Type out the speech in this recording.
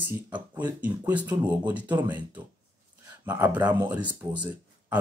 In questo luogo di tormento. Ma Abramo rispose: